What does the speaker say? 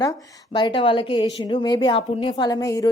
బయట వాళ్ళకే వేసిండు. మేబీ ఆ పుణ్యఫలమే ఈరోజు.